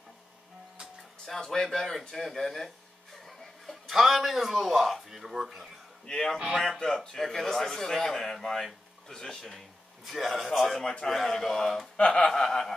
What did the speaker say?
Sounds way better in tune, doesn't it? Timing is a little off. You need to work on that. Yeah, I'm cramped up too. I was Okay, let's listen to that one. thinking that my positioning was causing Yeah, that's it. my timing to go off.